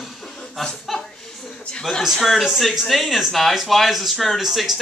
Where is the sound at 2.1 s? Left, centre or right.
Centre.